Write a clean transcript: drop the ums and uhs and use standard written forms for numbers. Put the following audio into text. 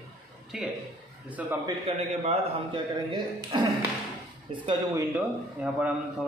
ठीक है। इसको कंप्लीट करने के बाद हम क्या करेंगे, इसका जो विंडो यहाँ पर हम थोड़ा।